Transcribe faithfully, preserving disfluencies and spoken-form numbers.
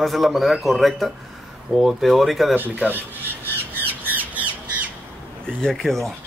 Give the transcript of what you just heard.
Esa es la manera correcta o teórica de aplicarlo. Y ya quedó.